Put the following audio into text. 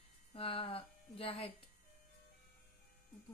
ज्या आहेत.